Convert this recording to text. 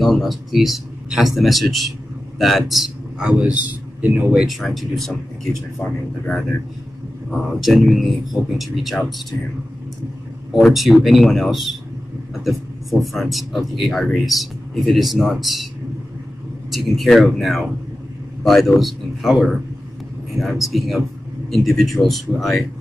Elon Musk, please pass the message that I was in no way trying to do some engagement farming, but rather genuinely hoping to reach out to him or to anyone else at the forefront of the AI race if it is not taken care of now by those in power. And I'm speaking of individuals who I